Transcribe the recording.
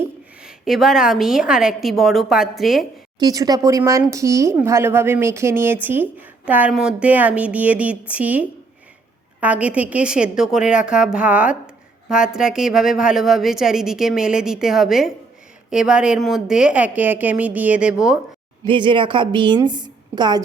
এবার আমি আর একটি বড় পাত্রে কিছুটা পরিমাণ ঘি ভালোভাবে মেখে নিয়েছি। তার মধ্যে আমি দিয়ে দিচ্ছি আগে থেকে সেদ্ধ করে রাখা ভাত। ভাতটাকে এভাবে ভালোভাবে চারিদিকে মেলে দিতে হবে। এবার এর মধ্যে একে একে আমি দিয়ে দেব ভেজে রাখা বিনস, গাজর।